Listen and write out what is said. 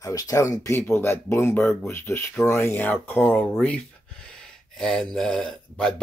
I was telling people that Bloomberg was destroying our coral reef and by